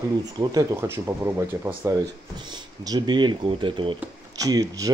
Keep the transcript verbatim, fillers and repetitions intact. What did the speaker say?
Людскую. Вот эту хочу попробовать я поставить. джей би эл-ку вот эту вот. T J.